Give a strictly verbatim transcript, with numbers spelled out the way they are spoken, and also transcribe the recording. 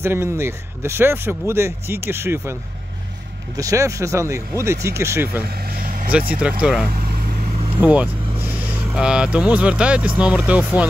Ремінних. Дешевше буде тільки Шифен. Дешевше за них буде тільки Шифен за ці трактора. От. А, тому звертайтесь, номер телефона.